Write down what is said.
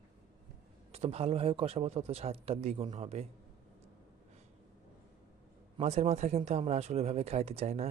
যত ভালোভাবে কষাবো তত স্বাদটা দ্বিগুণ হবে। মাছের মাথা কিন্তু আমরা আসলে এভাবে খাইতে চাই না।